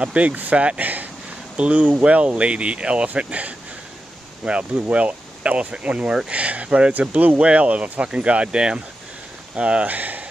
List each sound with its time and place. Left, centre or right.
0.0 s speech: right
9.8 s speech: right